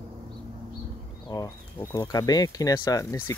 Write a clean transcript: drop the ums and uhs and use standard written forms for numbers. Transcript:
Ó, vou colocar bem aqui nesse